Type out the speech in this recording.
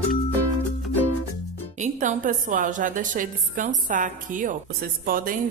Então, pessoal, já deixei descansar aqui, ó. Vocês podem